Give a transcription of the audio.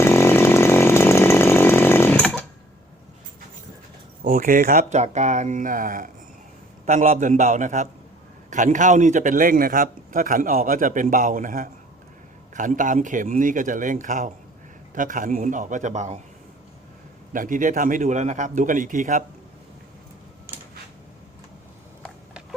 โอเคครับจากการ ตั้งรอบเดินเบานะครับ ขันเข้านี่จะเป็นเร่งนะครับ ถ้าขันออกก็จะเป็นเบานะฮะ ขันตามเข็มนี่ก็จะเร่งเข้า ถ้าขันหมุนออกก็จะเบา ดังที่ได้ทำให้ดูแล้วนะครับ ดูกันอีกทีครับ